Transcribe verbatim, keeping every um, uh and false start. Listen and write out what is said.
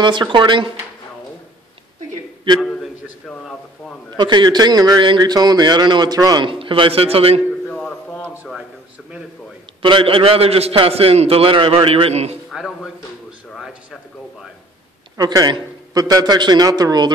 Us recording? No, Thank you. You're, other than just filling out the form that I. okay, you're taking a very angry tone with me. I don't know what's wrong. Have I said something? You to fill out a form so I can submit it for you. But I'd, I'd rather just pass in the letter I've already written. I don't make the rules, sir. I just have to go by them. Okay, but that's actually not the rule.